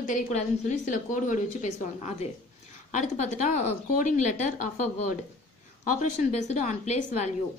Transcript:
தெரியக்கூடாதுன்னு சொல்லி சில கோடு வேர்டு வச்சு பேசுவாங்க அது. அடுத்து பார்த்துட்டா coding letter of a word, operation based on place value.